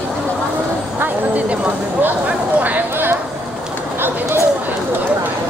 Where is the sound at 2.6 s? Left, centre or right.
Right.